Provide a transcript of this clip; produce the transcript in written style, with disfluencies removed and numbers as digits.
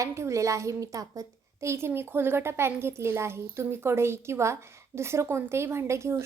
Pan ठेवलेला आहे मी तापत. तर इथे मी खोलगटा पॅन घेतलेला आहे. तुम्ही कढई किंवा दुसरं कोणतंही भांडं घेऊ.